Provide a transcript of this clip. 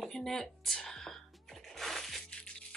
Open it.